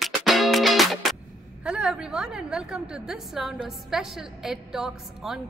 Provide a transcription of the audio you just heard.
Hello everyone and welcome to this round of special EdTalks on